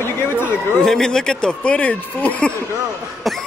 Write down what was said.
You gave it to the girl. Let me look at the footage, fool. The girl.